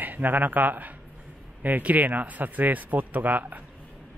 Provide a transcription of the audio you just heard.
なかなか、綺麗な撮影スポットが。